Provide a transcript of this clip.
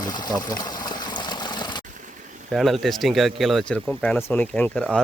பார்ப்போம். பேனல் டெஸ்டிங்காக கீழே வச்சுருக்கோம். Panasonic anchor.